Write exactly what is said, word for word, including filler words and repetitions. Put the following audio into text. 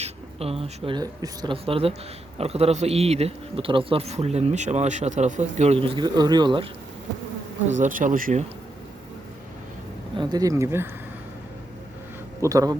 Ee, şöyle üst taraflarda, arka tarafı iyiydi. Bu taraflar fullenmiş ama aşağı tarafı gördüğünüz gibi örüyorlar. Kızlar çalışıyor. Ee, dediğim gibi bu tarafı.